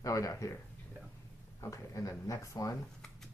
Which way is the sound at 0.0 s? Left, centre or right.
Left.